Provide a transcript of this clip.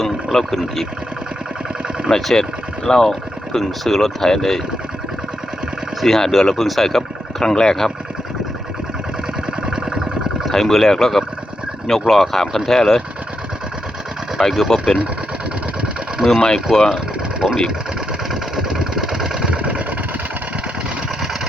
ลาวขึ้นอีก น้าเชษฐ์ลาวเพิ่งซื้อรถไถได้ 4-5 เดือน แล้วเพิ่งใช้ครับ ครั้งแรกครับ ไถมื้อแรกลาวก็ยกล้อข้ามคันแทเลย ไปคือบ่เป็น มือใหม่กว่าผมอีก